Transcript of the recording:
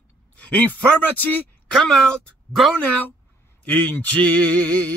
Infirmity, come out, go now. In Jesus'